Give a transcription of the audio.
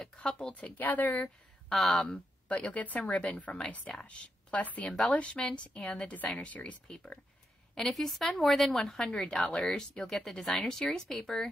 Couple together, but you'll get some ribbon from my stash, plus the embellishment and the Designer Series paper. And if you spend more than $100, you'll get the Designer Series paper,